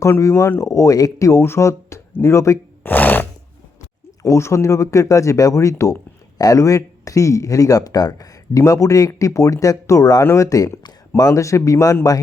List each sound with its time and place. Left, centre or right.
0.2 s speech: left
2.8 s a sound: left
4.2 s speech: left